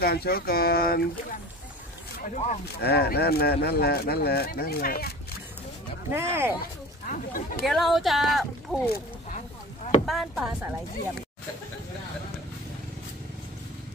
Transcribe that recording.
กันโชว์กัน นั่นแหละนั่นแหละนั่นแหละนั่นแหละ แน่ เดี๋ยวเราจะผูก บ้านปลาสาหร่ายเทียม